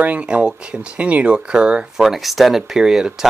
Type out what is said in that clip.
And will continue to occur for an extended period of time.